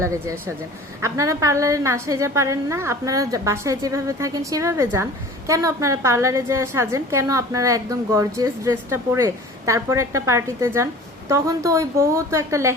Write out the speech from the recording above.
যায় সাজেন? আপনারা পার্লারে না সেজে পারেন না? আপনারা বাসায় যেভাবে থাকেন সেভাবে যান। কেন আপনারা পার্লারে যায় সাজেন? কেন আপনারা একদম গর্জিয়াস ড্রেসটা পরে তারপরে একটা পার্টিতে যান? তখন তো ওই বউও তো একটা।